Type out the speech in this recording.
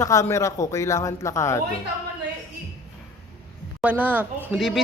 Sa camera ko, kailangan plakado. Uy, tama na. Panak, hindi.